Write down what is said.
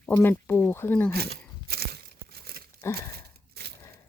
ว่ามันปูคือหนึ่งหัน